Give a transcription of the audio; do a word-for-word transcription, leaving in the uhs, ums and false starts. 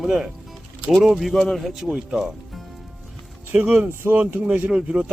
때문에 도로 미관을 해치고 있다. 최근 수원특례시를 비롯한